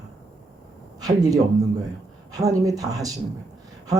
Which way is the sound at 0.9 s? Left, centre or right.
Centre.